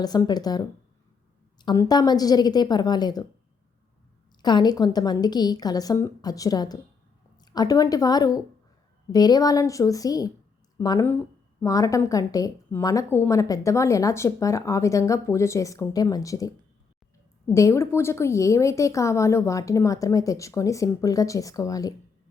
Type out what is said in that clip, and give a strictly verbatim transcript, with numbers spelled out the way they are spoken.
కలసం పెడతారు. అంతా మంచి జరిగితే పర్వాలేదు, కానీ కొంతమందికి కలసం అచ్చురాదు. అటువంటి వారు వేరే వాళ్ళని చూసి మనం మారటం కంటే మనకు మన పెద్దవాళ్ళు ఎలా చెప్పారో ఆ విధంగా పూజ చేసుకుంటే మంచిది. దేవుడి పూజకు ఏమైతే కావాలో వాటిని మాత్రమే తెచ్చుకొని సింపుల్గా చేసుకోవాలి.